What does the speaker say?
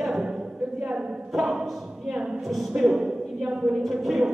Devil Le diable comes vient, to steal, il vient voler, to kill,